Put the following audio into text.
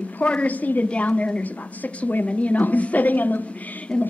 Reporter seated down there, and there's about six women, you know, sitting in the